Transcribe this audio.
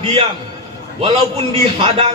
Diam, walaupun dihadang.